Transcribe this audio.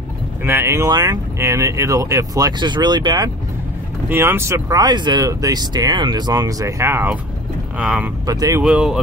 In that angle iron, and it flexes really bad. You know, I'm surprised that they stand as long as they have, but they will.